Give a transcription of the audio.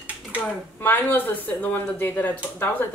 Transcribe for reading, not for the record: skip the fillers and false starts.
Go ahead. Mine was the one, the day that I told. That was like.